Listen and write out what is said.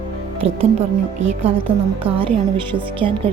വൃദ്ധൻ പറഞ്ഞു, ഈ കാലത്ത് നമുക്ക് ആരെയാണ് വിശ്വസിക്കാൻ കഴിയുക?